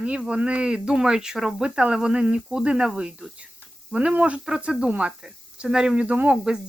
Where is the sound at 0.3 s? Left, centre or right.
Centre.